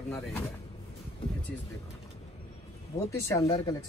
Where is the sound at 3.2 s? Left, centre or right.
Centre.